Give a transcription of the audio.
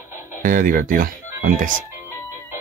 Era divertido antes.